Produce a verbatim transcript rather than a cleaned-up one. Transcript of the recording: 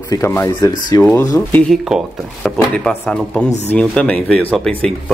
Fica mais delicioso. E ricota, pra poder passar no pãozinho também, vê? Eu só pensei em pão.